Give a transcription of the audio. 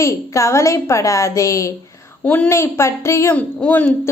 கவலைப்படாதே. உன்னை பற்றியும் உன்